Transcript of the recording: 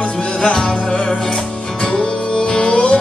Without her. Oh.